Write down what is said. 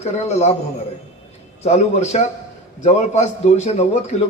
शेतकऱ्यांना लाभ होणार आहे. चालू वर्षात जवळपास 290 किलो.